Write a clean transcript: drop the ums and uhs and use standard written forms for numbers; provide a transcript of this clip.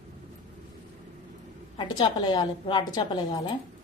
అట్టి చేపలు వేయాలి. ఇప్పుడు అట్టి చేపలు వేయాలి.